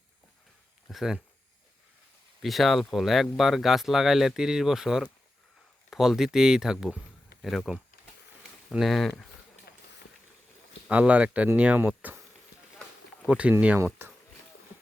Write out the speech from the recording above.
দেখছেন, বিশাল ফল। একবার গাছ লাগাইলে 30 বছর ফল দিতেই থাকবো এরকম। মানে আল্লাহর একটা নিয়ামত, কঠিন নিয়ামত।